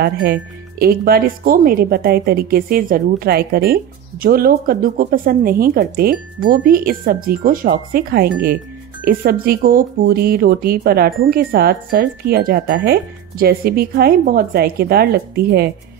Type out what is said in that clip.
है। एक बार इसको मेरे बताए तरीके से ज़रूर ट्राई करें। जो लोग कद्दू को पसंद नहीं करते वो भी इस सब्जी को शौक से खाएंगे। इस सब्जी को पूरी, रोटी, पराठों के साथ सर्व किया जाता है। जैसे भी खाएं बहुत जायकेदार लगती है।